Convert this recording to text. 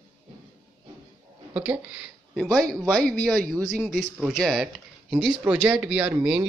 Okay, why we are using this project? In this project we are mainly